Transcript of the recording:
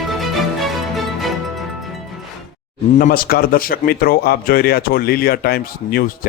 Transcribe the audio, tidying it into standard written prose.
નમસ્કાર દર્શક મિત્રો, આપ જોઈ રહ્યા છો લીલિયા ટાઈમ્સ ન્યૂઝ.